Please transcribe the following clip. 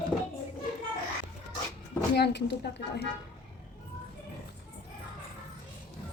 मी आणखीन तूप टाकत आहे.